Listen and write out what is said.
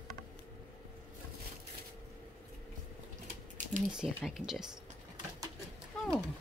Let me see if I can just... Oh.